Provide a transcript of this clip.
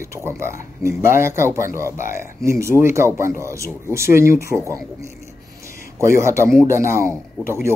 Tu kwamba ni mbaya kaa upande wa wabaya, ni mzuri kaa upande wa wazuri, usiwe neutral kwangu mimi. Kwa hiyo hata muda nao utakuja.